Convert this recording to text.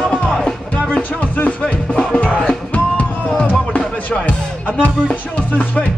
I never chose this fate. One more time, let's try it. I never chose this fate.